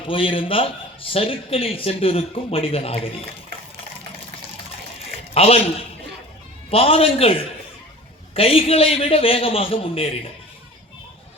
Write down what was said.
போயிருந்தால் சறுக்கலில் சென்றிருக்கும் மனித நாகரிகம். அவன் பாதங்கள் கைகளை விட வேகமாக முன்னேறின.